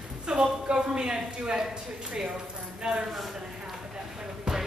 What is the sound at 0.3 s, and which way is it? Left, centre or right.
Speech, right.